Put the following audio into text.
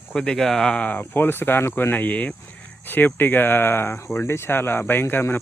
కొద్దిగా పోల్స్ కానుకున్నాయి సేఫ్టీగా ఉండి చాలా భయంకరమైన.